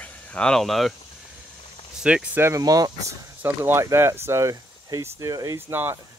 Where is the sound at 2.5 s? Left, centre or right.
Right.